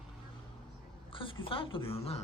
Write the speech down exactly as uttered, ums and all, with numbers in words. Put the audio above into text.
Kız güzel duruyor ha.